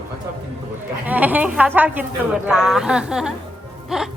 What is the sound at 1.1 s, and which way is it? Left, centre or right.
Speech, centre.